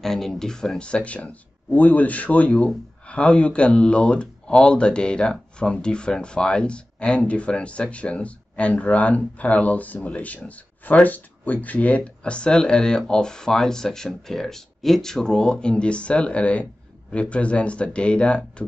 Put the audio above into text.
and in different sections. We will show you how you can load all the data from different files and different sections and run parallel simulations. First, we create a cell array of file section pairs. Each row in this cell array represents the data to